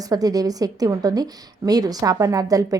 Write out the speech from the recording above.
సరస్వతీదేవి శక్తి ఉంటుంది. మీరు శాపనార్థాలు.